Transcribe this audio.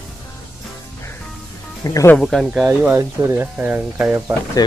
Kalau bukan kayu hancur ya, kayak Pak C.